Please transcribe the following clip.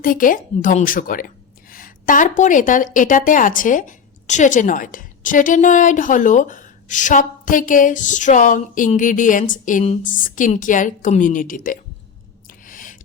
থেকে ধ্বংস করে। তারপরে এটাতে আছে ট্রেটিনয়েড। ট্রেটিনয়েড হলো সব থেকে strong ingredients in skin care কমিউনিটিতে।